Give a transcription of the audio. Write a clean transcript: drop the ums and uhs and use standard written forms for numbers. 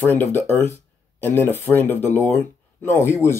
Friend of the earth and then a friend of the Lord. No, he was.